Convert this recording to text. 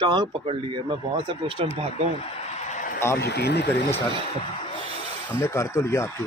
टांग पकड़ ली है। मैं वहाँ से उस टाइम भागा हूँ। आप यकीन नहीं करेंगे सर, हमने कर तो लिया आपकी।